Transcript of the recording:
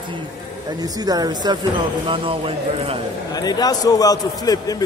And you see that the reception of Emmanuel went very high. And he does so well to flip in.